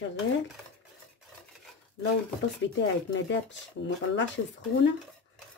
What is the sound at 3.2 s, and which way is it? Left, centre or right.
Speech, left.